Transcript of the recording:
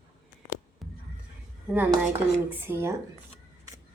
ഇത് നന്നായിട്ടൊന്ന് മിക്സ് ചെയ്യാം.